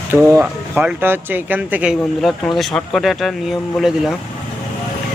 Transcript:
তো ফলটা হচ্ছে এখান থেকেই বন্ধুরা, তোমাদের শর্টকাটে একটা নিয়ম বলে দিলাম।